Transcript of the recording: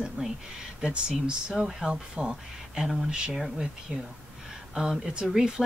That seems so helpful, and I want to share it with you. It's a reflex.